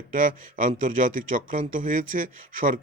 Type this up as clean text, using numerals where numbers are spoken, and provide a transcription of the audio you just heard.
একটা আন্তর্জাতিক চক্রান্ত হয়েছে। সরকার।